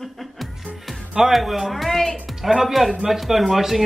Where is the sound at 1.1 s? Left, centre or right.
Centre.